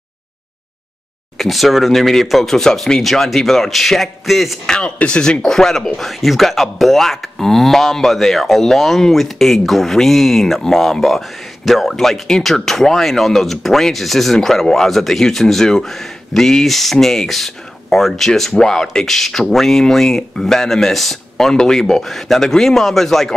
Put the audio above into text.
Conservative New Media folks, what's up? It's me, John DiValero. Check this out. This is incredible. You've got a black mamba there, along with a green mamba. They're like intertwined on those branches. This is incredible. I was at the Houston Zoo. These snakes are just wild, extremely venomous, unbelievable. Now, the green mamba is like